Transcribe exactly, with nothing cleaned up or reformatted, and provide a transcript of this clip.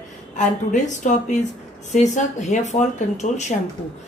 And today's topic is Sesa Hair Fall Control Shampoo.